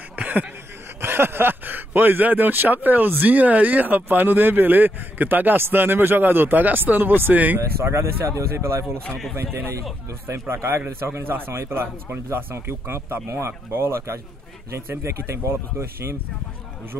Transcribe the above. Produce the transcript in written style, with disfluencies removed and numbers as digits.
Pois é, deu um chapeuzinho aí, rapaz, no Dembélé, que tá gastando, hein, meu jogador? Tá gastando você, hein? É só agradecer a Deus aí pela evolução que eu venho tendo aí dos tempos pra cá, agradecer a organização aí pela disponibilização aqui, o campo tá bom, a bola, que a gente sempre vem aqui, tem bola pros dois times. O jogo.